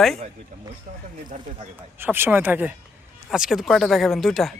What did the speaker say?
ভাই? ভাই দুইটা মহিষ তো আমার কাছে নির্ধারিত থাকে ভাই। সবসময় থাকে। আজকে তো কয়টা দেখাবেন? দুইটা?